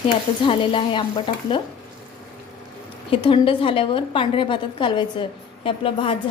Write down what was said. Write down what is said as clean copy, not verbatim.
हे आता झालेलं आहे आंबट आपलं. हे थंड झाल्यावर पांढऱ्या भातात कालवायचं. हे आपला भात.